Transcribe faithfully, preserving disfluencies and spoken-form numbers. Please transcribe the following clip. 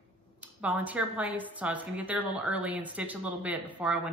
volunteer place. So I was gonna get there a little early and stitch a little bit before I went.